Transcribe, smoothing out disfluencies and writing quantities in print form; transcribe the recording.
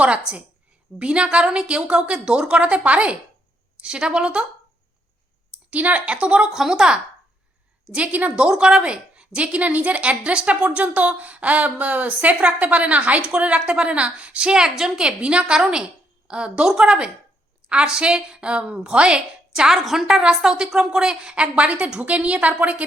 করাচ্ছে। বিনা কারণে কেউ কাউকে দৌড় করাতে পারে, সেটা বলো তো? টিনার এত বড় ক্ষমতা যে কিনা দৌড় করাবে, যে কিনা নিজের অ্যাড্রেসটা পর্যন্ত সেফ রাখতে পারে না, হাইড করে রাখতে পারে না, সে একজনকে বিনা কারণে দৌড় করাবে? আর সে ভয়ে 4 ঘন্টার রাস্তা অতিক্রম করে এক বাড়িতে ঢুকে নিয়ে তারপরে।